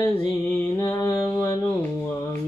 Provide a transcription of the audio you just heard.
الذين آمنوا.